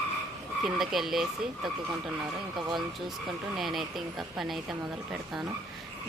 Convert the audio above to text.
కిందకి వెళ్ళేసి తొక్కుకుంటున్నారు. ఇంకా వాళ్ళని చూసుకుంటూ నేనైతే ఇంకా పని అయితే మొదలు పెడతాను.